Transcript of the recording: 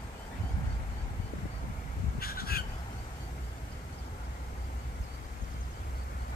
(no speech)